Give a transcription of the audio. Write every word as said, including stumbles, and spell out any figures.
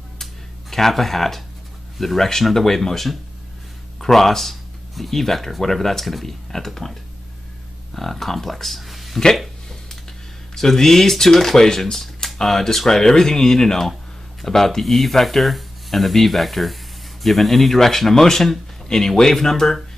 Kappa hat, the direction of the wave motion, cross the E vector, whatever that's going to be at the point. Uh, complex. Okay? So these two equations uh, describe everything you need to know about the E vector and the B vector, given any direction of motion, any wave number,